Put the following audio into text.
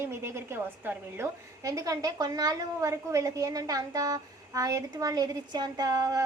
మీ దగ్గరికే వస్తారు వీళ్ళు. ఎందుకంటే కొన్నాళ్ళు వరకు వీళ్ళకి ఏంటంటే అంత ఎదుటి వాళ్ళు ఎదిరించేంత.